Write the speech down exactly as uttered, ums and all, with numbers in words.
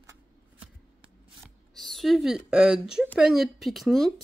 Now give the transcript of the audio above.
Suivi euh, du panier de pique-nique.